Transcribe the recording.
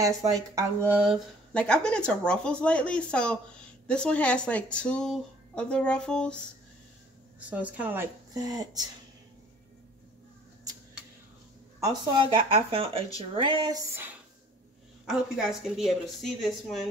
Has like, I love, like I've been into ruffles lately, so this one has like two of the ruffles, so it's kind of like that. Also, I found a dress. I hope you guys can be able to see this one.